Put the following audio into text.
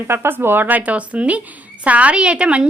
Purpose border అయితే వస్తుంది. శారీ అయితే మంచి.